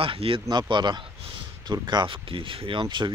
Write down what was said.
Jedna para turkawki. I on